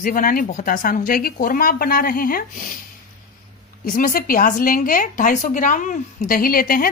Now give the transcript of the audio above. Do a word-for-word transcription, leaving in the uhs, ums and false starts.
बनानी बहुत आसान हो जाएगी। कोरमा आप बना रहे हैं, इसमें से प्याज लेंगे, ढाई सौ ग्राम दही लेते हैं।